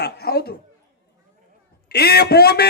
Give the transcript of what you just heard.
ಹೌದು. ಈ ಭೂಮಿ.